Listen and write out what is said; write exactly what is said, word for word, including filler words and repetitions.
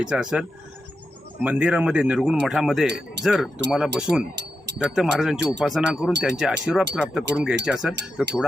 असेल, मंदिरामध्ये, निर्गुण मठामध्ये जर तुम्हाला बसून दत्त महाराजांची उपासना करून त्यांचे आशीर्वाद प्राप्त करून घ्यायचे असेल तर थोडा.